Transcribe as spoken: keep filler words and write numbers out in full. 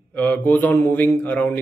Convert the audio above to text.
uh, goes on moving around.